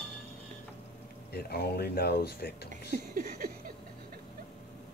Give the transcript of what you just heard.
It only knows victims.